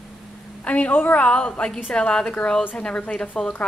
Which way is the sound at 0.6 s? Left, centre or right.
Centre.